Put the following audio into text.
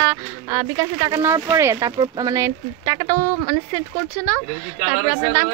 বিকাশে টাকা নেওয়ার পরে তারপর মানে টাকাটাও মানে সেন্ড করছে না, তারপর আপনার দাম।